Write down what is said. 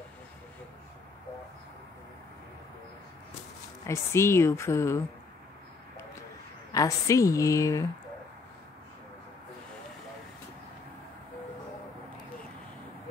I see you, Pooh. I see you.